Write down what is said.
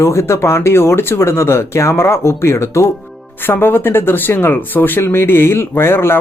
Rohit പാണ്ഡ്യയെ ഓടിച്ചുവിടുന്നത് camera ഒപ്പിയെടുത്തു. സംഭവത്തിന്റെ ദൃശ്യങ്ങൾ social മീഡിയയിൽ വൈറലാവുകയാണ്.